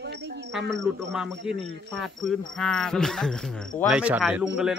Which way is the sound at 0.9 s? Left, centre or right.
Centre.